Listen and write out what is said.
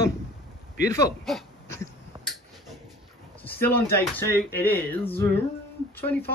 Beautiful. So still on day two, it is 25.